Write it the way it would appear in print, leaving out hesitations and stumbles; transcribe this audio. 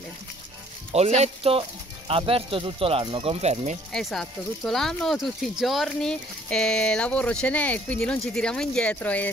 Ho letto aperto tutto l'anno, confermi? Esatto, tutto l'anno, tutti i giorni, lavoro ce n'è, quindi non ci tiriamo indietro e